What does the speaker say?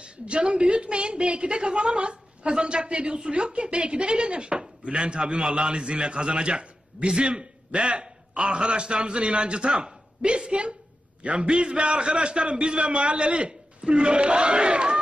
Canım büyütmeyin, belki de kazanamaz. Kazanacak diye bir usul yok ki, belki de elenir. Bülent abim Allah'ın izniyle kazanacak. Bizim ve arkadaşlarımızın inancı tam. Biz kim? Yani biz ve arkadaşlarım, biz ve mahalleli.